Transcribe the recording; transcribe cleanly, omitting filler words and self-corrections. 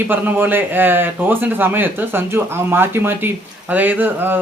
ഈ പറഞ്ഞ പോലെ ടോസിന്റെ സമയത്ത് സഞ്ജു മാറ്റി മാറ്റി, അതായത്